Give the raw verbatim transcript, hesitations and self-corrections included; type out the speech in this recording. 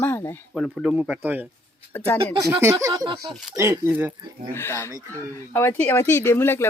มาเลย วันพุทธมุปโตย อาจารย์เนี่ย อีเด้ ลืมตาไม่ขึ้น เอาไว้ที่เอาไว้ที่เดมือเล็กเลย。